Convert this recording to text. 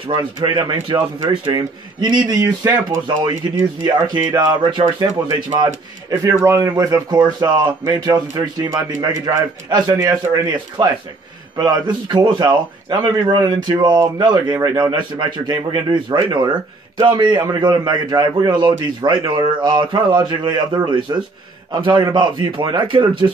Runs great on MAME 2003 Extreme. You need to use samples, though. You could use the arcade RetroArch Samples HMOD if you're running with, of course, MAME 2003 Extreme on the Mega Drive, SNES, or NES Classic. But this is cool as hell. And I'm going to be running into another game right now, an isometric game. We're going to do these right in order. Dummy, I'm going to go to Mega Drive. We're going to load these right in order, chronologically of the releases. I'm talking about Viewpoint. I could have just